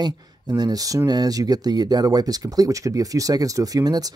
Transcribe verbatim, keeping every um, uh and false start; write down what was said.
And then as soon as you get the data wipe is complete, which could be a few seconds to a few minutes,